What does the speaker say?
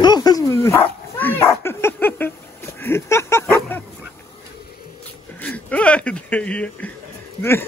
देखिए।